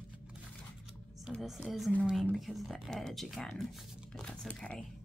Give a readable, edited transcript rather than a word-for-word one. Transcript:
So this is annoying because of the edge again, but that's okay.